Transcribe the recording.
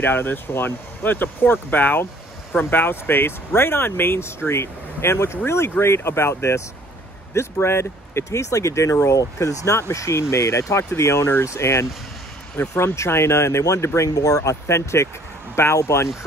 Out of this one, but it's a pork bao from BaoSpace right on Main Street. And what's really great about this bread, it tastes like a dinner roll because it's not machine made. I talked to the owners and they're from China and they wanted to bring more authentic bao bun.